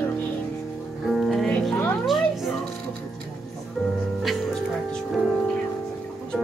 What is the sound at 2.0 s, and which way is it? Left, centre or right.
Music, centre.